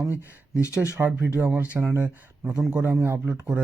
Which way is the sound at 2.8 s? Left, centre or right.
Right.